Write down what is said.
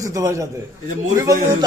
তোমার সাথে। এই যে মরিচ।